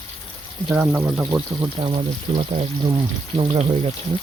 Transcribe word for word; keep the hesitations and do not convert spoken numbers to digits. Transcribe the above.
এটা রান্না বান্না করতে করতে আমাদের চুলাটা একদম নোংরা হয়ে গেছে।